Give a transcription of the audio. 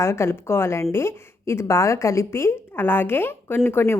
బాగా కలుపుకోవాలండి. ఇది బాగా కలిపి అలాగే కొన్ని కొన్ని.